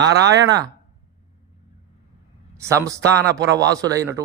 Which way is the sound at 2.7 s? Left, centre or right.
Centre.